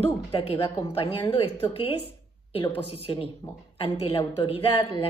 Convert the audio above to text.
Conducta que va acompañando esto, que es el oposicionismo ante la autoridad, la